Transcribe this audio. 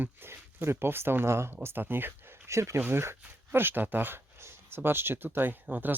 który powstał na ostatnich sierpniowych warsztatach. Zobaczcie, tutaj od razu.